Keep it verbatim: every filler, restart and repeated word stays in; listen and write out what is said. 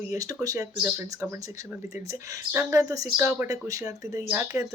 ಎಷ್ಟು ಖುಷಿ ಆಗ್ತಿದೆ ಫ್ರೆಂಡ್ಸ್, ಕಮೆಂಟ್ ಸೆಕ್ಷನಲ್ಲಿ ತಿಳಿಸಿ. ನನಗಂತೂ ಸಿಕ್ಕಾಪಟ್ಟೆ ಖುಷಿ ಆಗ್ತಿದೆ. ಯಾಕೆ ಅಂತ.